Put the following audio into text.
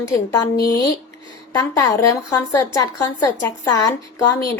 ถึงตอนนี้ ตั้งแต่เริ่มคอนเสิร์ตจัดคอนเสิร์ตแจ็คสันก็มี